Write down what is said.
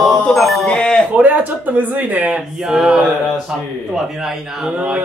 本当だ、すげえ。これはちょっとむずいね。いやー、パッとは出ないな。